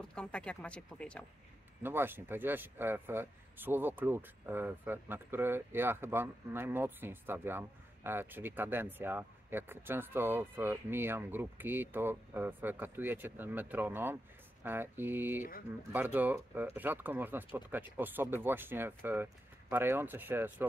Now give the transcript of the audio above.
Furtką, tak jak Maciek powiedział. No właśnie, powiedziałeś słowo klucz, na które ja chyba najmocniej stawiam, czyli kadencja. Jak często mijam grupki, to katujecie ten metronom i bardzo rzadko można spotkać osoby właśnie parające się slow.